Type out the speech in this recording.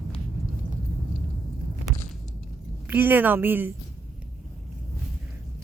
밀 내놔, 밀.